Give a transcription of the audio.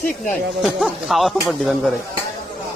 ঠিক নাই। খাওয়ার উপর ডিপেন্ড করে।